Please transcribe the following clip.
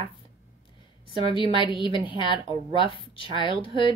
Some of you might have even had a rough childhood.